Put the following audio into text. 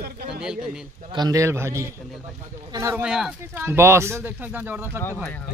कंदेल, कंदेल। कंदेल भाजी। बॉस। एकदम जबरदस्त लगता भाई।